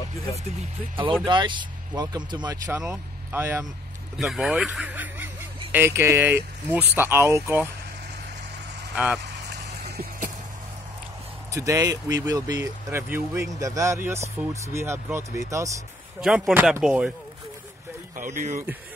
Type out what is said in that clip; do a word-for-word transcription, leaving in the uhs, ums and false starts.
You have to be pretty. Hello guys, welcome to my channel. I am The Void, aka Musta Aukko. Uh, today we will be reviewing the various foods we have brought with us. Jump on that boy. How do you...